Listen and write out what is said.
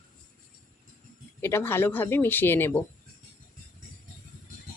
এটা ভালোভাবে মিশিয়ে নেব।